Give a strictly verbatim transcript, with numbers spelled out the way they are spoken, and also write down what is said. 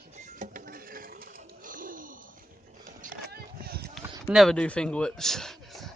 Never do finger whips.